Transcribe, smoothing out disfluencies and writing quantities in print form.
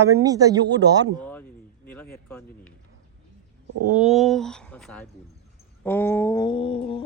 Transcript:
มันมีแต่อยู่อุดร บ่ อยู่นี่ นี่ลาวเฮ็ดก่อนอยู่นี่ โอ้ ลาวสายบุญ โอ้